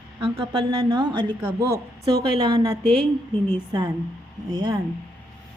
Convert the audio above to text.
Ang kapal na ng alikabok. So, kailangan nating linisan. Ayan.